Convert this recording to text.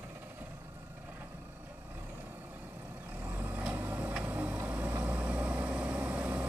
(no speech)